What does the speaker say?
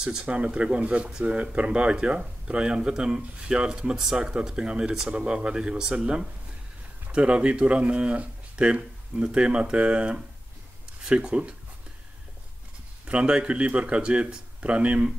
Siç thamë, tregon vetë përmbajtja, pra janë vetëm fjalët më të sakta të pejgamberit sallallahu alaihi wasallam të radhitura në temat e fikhut. Prandaj ky libër ka gjetë pranim.